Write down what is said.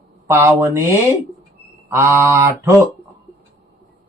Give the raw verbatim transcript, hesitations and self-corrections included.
पावणे आठ.